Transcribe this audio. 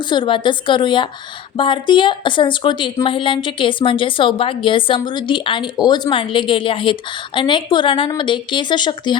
सुरुवातच करूया. भारतीय संस्कृतीत महिलांचे केस म्हणजे सौभाग्य, समृद्धी आणि ओज मानले गेले आहेत. अनेक पुराणांमध्ये केसशक्ती.